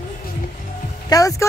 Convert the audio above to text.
Guys, let's go.